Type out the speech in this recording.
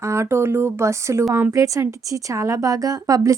ఆటోలు, బస్సులు, పాంప్లెట్స్ అంటించి చాలా బాగా.